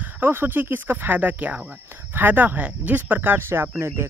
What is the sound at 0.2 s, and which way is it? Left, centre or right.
Speech, right.